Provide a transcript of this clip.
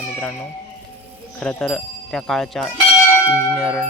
मित्रांनो. खरं तर त्या काळच्या इंजिनियर.